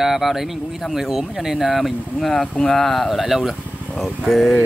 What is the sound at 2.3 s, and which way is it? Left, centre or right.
Speech, left.